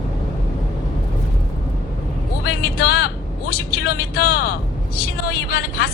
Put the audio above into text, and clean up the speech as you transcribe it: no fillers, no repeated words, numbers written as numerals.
500m 앞 50km 신호 위반 과속.